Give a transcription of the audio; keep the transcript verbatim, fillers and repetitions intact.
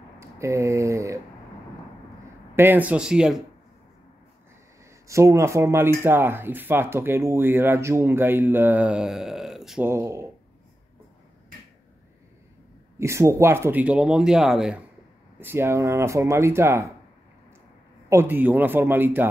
Eh, penso sia solo una formalità il fatto che lui raggiunga il suo, il suo quarto titolo mondiale, sia una, una formalità. Oddio, una formalità.